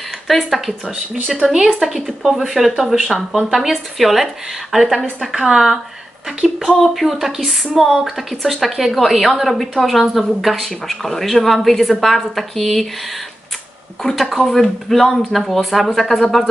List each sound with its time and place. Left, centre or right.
0.3 s speech: centre
1.8 s speech: centre
5.3 s a woman's voice: centre
6.8 s speech: centre
14.0 s speech: centre